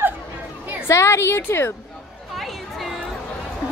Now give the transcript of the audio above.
Say hi to YouTube. Hi, YouTube.